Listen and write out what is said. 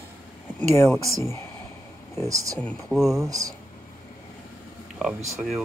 Galaxy S10 Plus. Obviously,